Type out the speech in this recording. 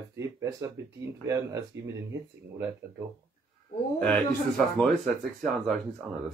AfD besser bedient werden als wir mit den jetzigen, oder etwa doch? Oh, Ist das was Neues? Seit 6 Jahren sage ich nichts anderes.